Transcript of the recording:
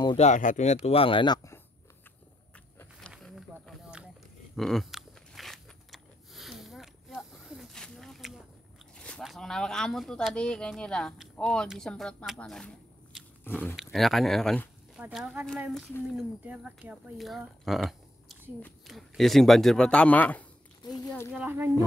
Muda, satunya tua, nggak enak. Ini buat oleh-oleh. Ya, Basong nama kamu tuh tadi kayaknya dah. Oh, disemprot papa tadi. Enak kan, enak kan? Padahal kan main mesti minum dewek ya apa ya. Heeh. Ya sing banjir pertama. Iya, nyalah.